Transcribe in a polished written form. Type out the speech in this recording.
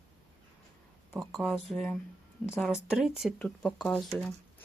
Показує. Зараз 30 тут показує.